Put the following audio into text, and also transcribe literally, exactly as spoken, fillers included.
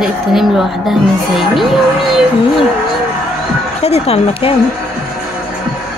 بدأت تنام لوحدها مش زي ميو ميو. مم. خدت على المكان.